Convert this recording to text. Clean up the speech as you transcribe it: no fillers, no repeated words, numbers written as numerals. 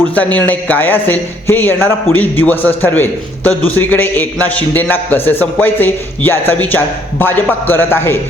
पुढचा निर्णय काय असेल हे येणारा पुढील दिवसच ठरवेल. तर दुसरीकडे एकनाथ शिंदेंना कसे संपवायचे याचा विचार भाजपा करत आहे.